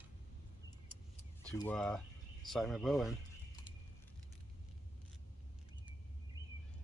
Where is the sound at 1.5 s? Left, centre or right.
Centre.